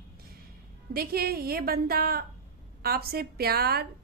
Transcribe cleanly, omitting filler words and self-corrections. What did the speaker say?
देखिए, ये बंदा आपसे प्यार